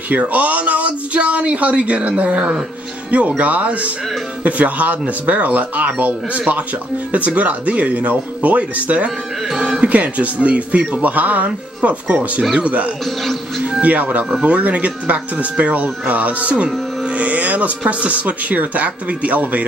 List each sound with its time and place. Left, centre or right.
0.1 s speech: right
9.6 s speech: right
9.8 s speech: right
13.0 s speech: centre
13.7 s speech: right